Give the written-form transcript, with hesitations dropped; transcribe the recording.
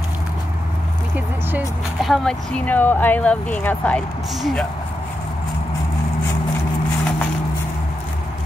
Because it shows how much you know I love being outside. Yeah.